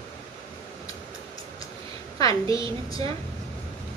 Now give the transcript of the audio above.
ฝันดีนะจ๊ะ